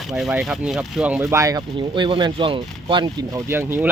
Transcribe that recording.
ไวๆครับนี่ครับช่วงบ่ายๆครับหิวเอ้ยว่าแม่นช่วงก้อนกินข้าวเที่ยงหิว